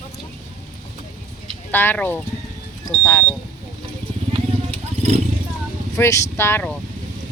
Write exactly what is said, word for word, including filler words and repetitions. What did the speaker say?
Taro. Ito taro. Fresh taro.